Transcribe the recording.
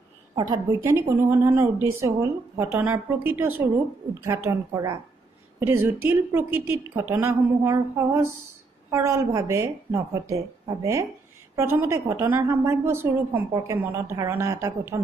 অৰ্থাৎ বৈজ্ঞানিক অনুসন্ধানৰ উদ্দেশ্য হ'ল ঘটনাৰ প্ৰকৃত স্বৰূপ উদ্ঘাটন কৰা। গতিকে জটিল প্ৰকৃতিত ঘটনাসমূহৰ সহজ সৰলভাৱে নঘটে বাবে প্ৰথমতে ঘটনাৰ সম্ভাৱ্য স্বৰূপ সম্পৰ্কে মনত ধাৰণা এটা গঠন।